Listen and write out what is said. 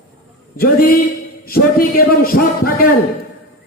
যদি সঠিক এবং সৎ থাকেন।